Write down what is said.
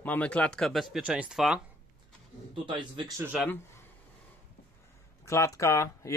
Mamy klatkę bezpieczeństwa. Tutaj z wykrzyżem. Klatka